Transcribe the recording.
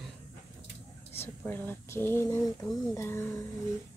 Super laki ng tundan.